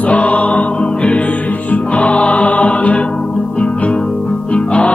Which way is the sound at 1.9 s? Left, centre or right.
Left.